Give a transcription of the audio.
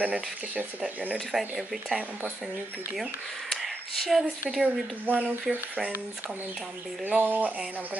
The notification so that you're notified every time I post a new video. Share this video with one of your friends, comment down below, and I'm gonna